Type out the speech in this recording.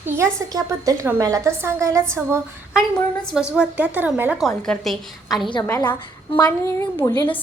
या सगळ्याबद्दल रम्याला तर सांगायलाच हवं आणि म्हणूनच वसुआत्या तर रम्याला कॉल करते आणि रम्याला मानिनीने बोललेलं.